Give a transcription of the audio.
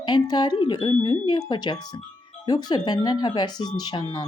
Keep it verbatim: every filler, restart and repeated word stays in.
Entari ile önlüğü ne yapacaksın? Yoksa benden habersiz nişanlandın.